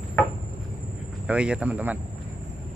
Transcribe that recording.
Oh iya teman-teman.